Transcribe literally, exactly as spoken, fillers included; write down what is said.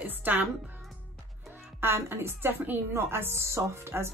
It's damp, um, and it's definitely not as soft as